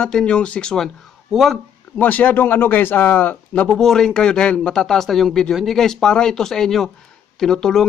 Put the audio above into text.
Natin yung 6-1. Huwag masyadong ano guys, nabuboring kayo dahil matataas na yung video. Hindi guys, para ito sa inyo. Tinutulungan.